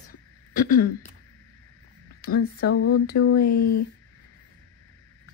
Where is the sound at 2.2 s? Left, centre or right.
Left.